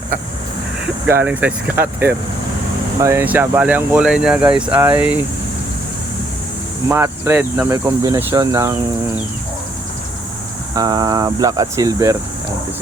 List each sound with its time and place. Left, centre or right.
1.0 s speech: centre
6.8 s speech: centre
10.8 s speech: centre